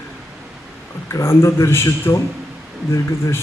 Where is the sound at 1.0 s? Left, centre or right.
Left.